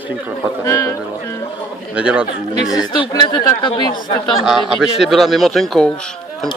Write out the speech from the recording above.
Tím klepat, aby to bylo. Nedělat zoom. Když si stoupnete tak, abyste tam byli A aby si byla mimo ten kouř.